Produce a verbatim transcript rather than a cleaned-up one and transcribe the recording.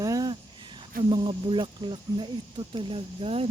Ang mga bulaklak na ito talaga.